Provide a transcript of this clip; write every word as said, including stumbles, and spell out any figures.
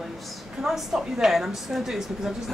Can I stop you there? And I'm just going to do this because I just